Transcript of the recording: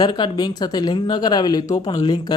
આધાર card bank સાથે link ન કરાવેલી તો પણ લિંક.